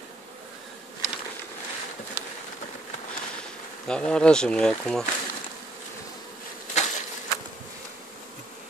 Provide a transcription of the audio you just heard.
Dar le aranjăm noi acum.